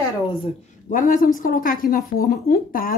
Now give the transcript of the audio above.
Cheirosa. Agora nós vamos colocar aqui na forma untado.